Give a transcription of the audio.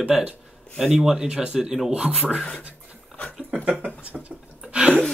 Bed. Anyone interested in a walkthrough?